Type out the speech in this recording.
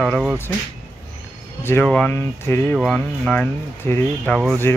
আবারও বলছি, 0131930।